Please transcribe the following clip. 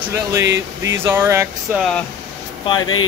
Fortunately, these RX 580.